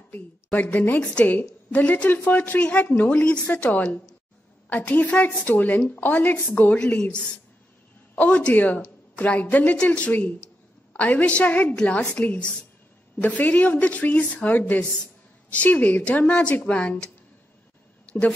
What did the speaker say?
But the next day, the little fir tree had no leaves at all. A thief had stolen all its gold leaves. "Oh dear," cried the little tree, "I wish I had glass leaves." The fairy of the trees heard this. She waved her magic wand. The